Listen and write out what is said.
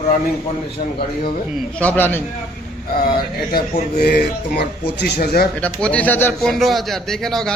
Running condition গাড়ি হবে। সব রানিং। আর এটা পড়বে তোমার 25,000। এটা 25,000, 15,000। দেখে নাও।